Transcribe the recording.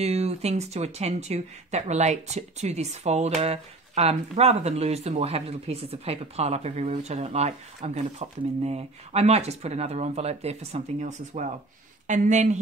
Do, things to attend to that relate to this folder. Rather than lose them or have little pieces of paper pile up everywhere, which I don't like, I'm going to pop them in there. I might just put another envelope there for something else as well. And then